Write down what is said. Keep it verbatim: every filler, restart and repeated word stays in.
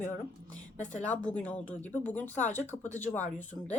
Mesela bugün olduğu gibi. Bugün sadece kapatıcı var yüzümde.